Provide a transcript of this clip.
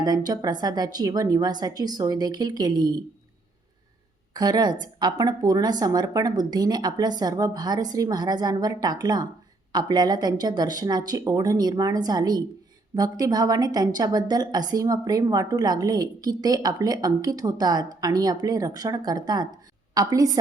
दादांच्या प्रसादाची व निवासाची सोय देखील केली. खरंच आपण पूर्ण समर्पण बुद्धीने आपला सर्व भार श्री महाराजांवर टाकला. आपल्याला त्यांच्या दर्शनाची ओढ निर्माण झाली. भक्तिभावाने त्यांच्याबद्दल असीम प्रेम वाटू लागले की ते आपले अंकित होतात आणि आपले रक्षण करतात. आपली.